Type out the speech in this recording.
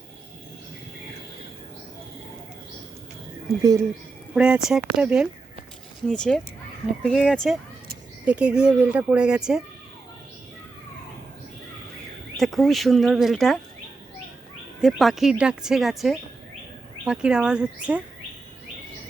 Bell পড়ে আছে, একটা বেল নিচে, মানে পেকে গেছে, পেকে গিয়ে বেলটা পড়ে গেছে। তা খুবই সুন্দর বেলটা। পাখির ডাকছে গাছে, পাখির আওয়াজ হচ্ছে।